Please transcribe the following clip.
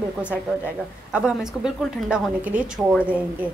बिल्कुल सेट हो जाएगा। अब हम इसको बिल्कुल ठंडा होने के लिए छोड़ देंगे।